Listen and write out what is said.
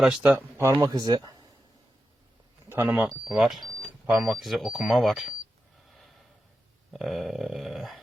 Araçta parmak izi tanıma var. Parmak izi okuma var.